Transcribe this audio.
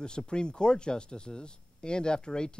The Supreme Court justices, and after